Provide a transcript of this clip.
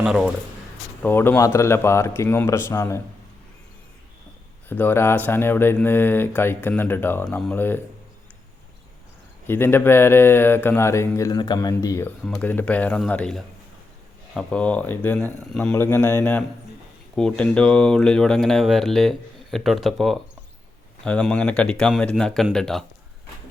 Road. Road മാത്രമല്ല, പാർക്കിങ്ങും പ്രശ്നമാണ്. ഇതൊരാശാനെ ഇവിടെ ഇരുന്ന് കഴിക്കുന്നുണ്ട് കേട്ടോ. നമ്മൾ ഇതിന്റെ പേര് ഒക്കെ ഒന്ന് ആരെങ്കിലും ഒന്ന് കമൻറ്റ് ചെയ്യുമോ? നമുക്കിതിന്റെ പേരൊന്നും അറിയില്ല. അപ്പോൾ ഇത് നമ്മളിങ്ങനെ അതിനെ കൂട്ടിന്റെ ഉള്ളിലൂടെ ഇങ്ങനെ വിരൽ ഇട്ട് കൊടുത്തപ്പോൾ അത് നമ്മളിങ്ങനെ കടിക്കാൻ വരുന്നതൊക്കെ ഉണ്ട് കേട്ടോ.